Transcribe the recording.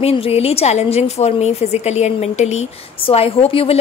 Been really challenging for me physically and mentally. So I hope you will.